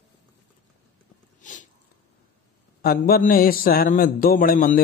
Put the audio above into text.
अकबर ने इस शहर में दो बड़े मंदिर।